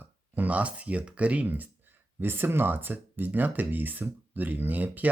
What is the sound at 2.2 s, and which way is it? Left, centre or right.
Speech, right.